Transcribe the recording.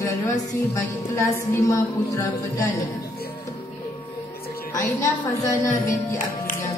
Graduasi bagi kelas 5 Putra Perdana. Aina Fazana binti Abdul.